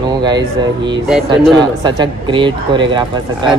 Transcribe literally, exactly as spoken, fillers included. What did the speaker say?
No guys, uh, he is such a That- no, no, no. such a great choreographer, such a.